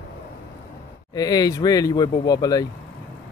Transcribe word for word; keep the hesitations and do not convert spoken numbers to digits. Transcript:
It is really wibble wobbly.